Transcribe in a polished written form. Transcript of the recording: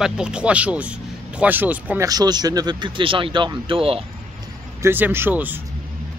Battre pour trois choses. Trois choses. Première chose, je ne veux plus que les gens ils dorment dehors. Deuxième chose,